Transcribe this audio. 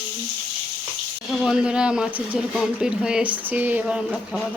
বন্ধুরা, মাছের ঝোল কমপ্লিট হয়ে এসছে। এবার আমরা খাওয়া।